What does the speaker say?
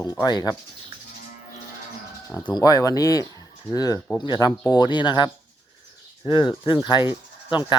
งอ้อยครับ ถุงอ้อยวันนี้คือผมจะทำโปรนี้นะครับ ซึ่งใครต้องการ